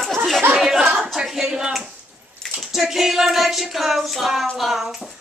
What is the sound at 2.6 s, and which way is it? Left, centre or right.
Child singing, centre.